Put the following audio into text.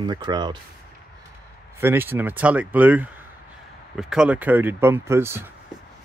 The crowd. Finished in a metallic blue with colour-coded bumpers.